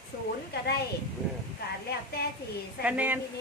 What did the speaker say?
0 ก็ได้ แม่น ก็แล้วแต่สิใส่ คะแนน ดุลพินิ